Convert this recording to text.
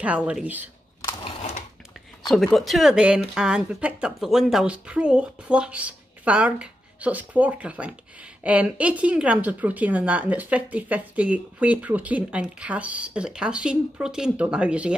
calories. So we got two of them, and we picked up the Lindahls Pro Plus Kvarg. So it's quark, I think. 18 grams of protein in that, and it's 50-50 whey protein and is it casein protein? Don't know how you say it.